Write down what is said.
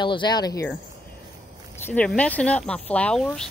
Out of here. See, they're messing up my flowers.